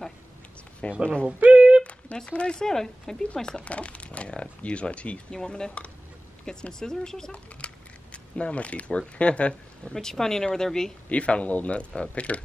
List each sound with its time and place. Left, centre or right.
0.8 s a man's voice: left
1.4 s a sound: right
1.8 s a sound: left
2.1 s speech: centre
7.6 s speech: left
9.9 s speech: centre
11.1 s a man's voice: left